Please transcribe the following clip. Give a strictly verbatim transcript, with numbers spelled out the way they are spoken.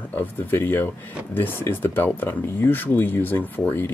Of the video. This is the belt that I'm usually using for E D.